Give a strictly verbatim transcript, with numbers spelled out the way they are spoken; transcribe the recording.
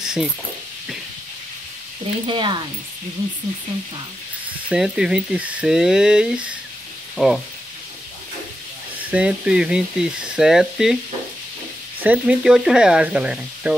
Cinco. Três reais e vinte e cinco centavos. Cento e vinte e seis, ó. Cento e vinte e sete, cento e vinte e oito reais, galera. Então.